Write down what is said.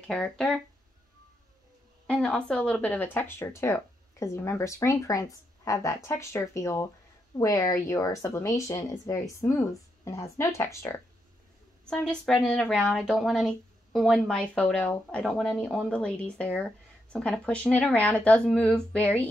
Character. And also a little bit of a texture too, because you remember Screenprints have that texture feel where your sublimation is very smooth and has no texture. So I'm just spreading it around. I don't want any on my photo. I don't want any on the ladies there. So I'm kind of pushing it around. It does move very